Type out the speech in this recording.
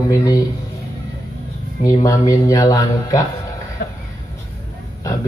Ini ngimaminnya langka.